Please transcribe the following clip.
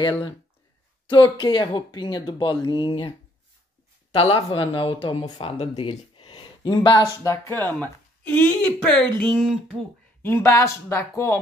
Ela. Troquei a roupinha do Bolinha. Tá lavando a outra almofada dele. Embaixo da cama, hiper limpo. Embaixo da